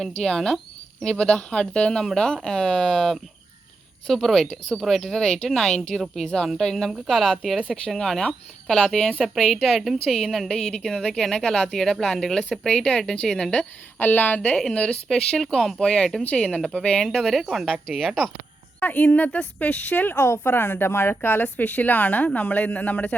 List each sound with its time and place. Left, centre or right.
0.0 s a woman's voice: centre
10.5 s speech: centre
14.0 s a woman's voice: left
14.7 s a woman's voice: centre
16.2 s speech: left
17.1 s a woman's voice: centre
17.9 s a woman's voice: centre
18.8 s a woman's voice: left
20.1 s speech: left
21.4 s a woman's voice: left